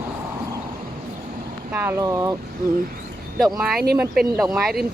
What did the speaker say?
เปล่าหรอกดอกไม้นี่มันเป็นดอกไม้ริม